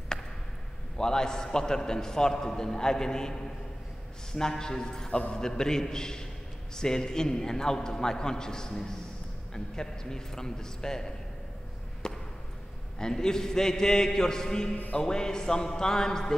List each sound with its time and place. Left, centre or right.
0.9 s a man's voice: centre
12.0 s basketball bounce: centre
13.0 s a man's voice: centre